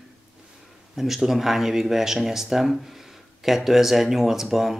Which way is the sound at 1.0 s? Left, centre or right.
Centre.